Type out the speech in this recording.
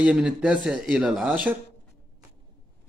من التاسع إلى العاشر.